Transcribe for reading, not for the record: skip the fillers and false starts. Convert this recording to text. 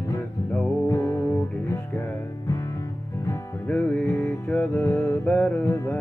With no disguise. We knew each other better than.